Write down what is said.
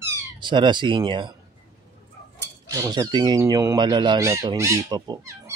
Sarracenia. Kung sa tingin nyong malala na to, hindi pa po.